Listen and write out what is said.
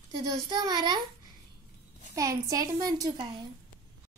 तो दोस्तों हमारा पेन स्टैंड बन चुका है।